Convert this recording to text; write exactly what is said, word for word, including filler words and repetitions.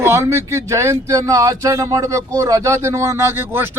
ವಾಲ್ಮೀಕಿ ಜಯಂತಿಯನ್ನ ಆಚರಣೆ ಮಾಡಬೇಕು, ರಜಾ ದಿನವನ್ನಾಗಿ ಘೋಷಣೆ.